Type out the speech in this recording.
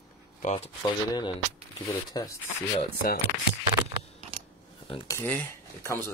About to plug it in and give it a test, see how it sounds. Okay, it comes with